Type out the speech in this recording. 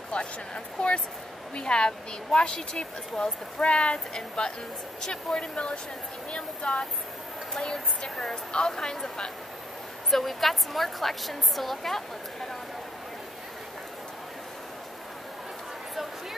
Collection. And of course, we have the washi tape as well as the brads and buttons, chipboard embellishments, enamel dots, layered stickers, all kinds of fun. So we've got some more collections to look at. Let's head on over here. So here